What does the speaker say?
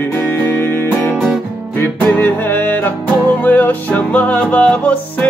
Bebê era como eu chamava você.